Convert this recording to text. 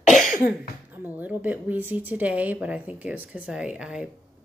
I'm a little bit wheezy today, but I think it was because I